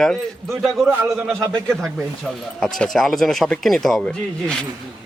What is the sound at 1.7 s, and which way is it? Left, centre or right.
Speech, centre.